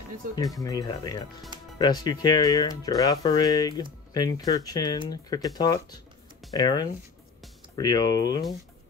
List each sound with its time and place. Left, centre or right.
0.4 s speech: centre